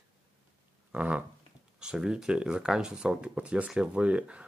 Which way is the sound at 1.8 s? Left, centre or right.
Centre.